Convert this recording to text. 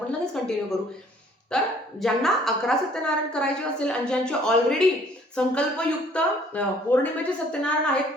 आपण लगेच कंटिन्यू करू. तर ज्यांना 11 सत्यनारायण करायचे असेल आणि ज्यांचे ऑलरेडी संकल्पयुक्त पौर्णिमेचे सत्यनारायण आहेत.